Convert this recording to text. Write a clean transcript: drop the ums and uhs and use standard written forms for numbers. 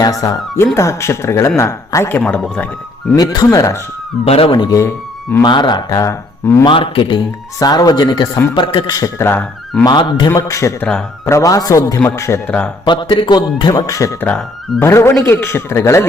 ಇಂತಹ ಕ್ಷೇತ್ರಗಳನ್ನು ಆಯ್ಕೆ ಮಾಡಬಹುದಾಗಿದೆ. ಮಿಥುನ ರಾಶಿ: ಬರವಣಿಗೆ, ಮಾರಾಟ, ಮಾರ್ಕೆಟಿಂಗ್, ಸಾರ್ವಜನಿಕ ಸಂಪರ್ಕ ಕ್ಷೇತ್ರ, ಮಾಧ್ಯಮ ಕ್ಷೇತ್ರ, ಪ್ರವಾಸೋದ್ಯಮ ಕ್ಷೇತ್ರ, ಪತ್ರಿಕೋದ್ಯಮ ಕ್ಷೇತ್ರ, ಬರವಣಿಗೆ ಕ್ಷೇತ್ರಗಳಲ್ಲಿ.